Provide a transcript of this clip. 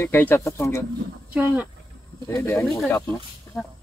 Cây chặt sắp xong chưa? Chưa anh ạ. Thế để anh hộ chặt nhé.